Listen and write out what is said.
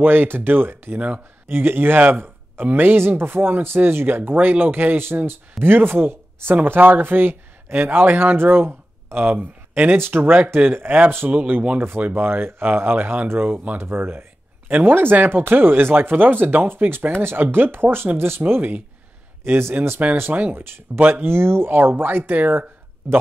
Way to do it, you know. You have amazing performances, you got great locations, beautiful cinematography, and Alejandro, and it's directed absolutely wonderfully by Alejandro Monteverde. And one example too is, like, for those that don't speak Spanish, a good portion of this movie is in the Spanish language, but you are right there.